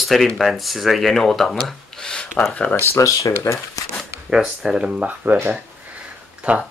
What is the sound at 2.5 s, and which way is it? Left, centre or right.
Speech, left.